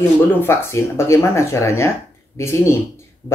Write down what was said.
Yang belum vaksin, bagaimana caranya? Di sini.